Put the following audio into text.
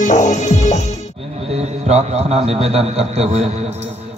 विनती प्रार्थना निवेदन करते हुए।